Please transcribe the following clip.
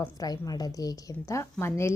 Fry ಮಾಡೋದು ಹೇಗೆ ಅಂತ ಮನೇಲಿ.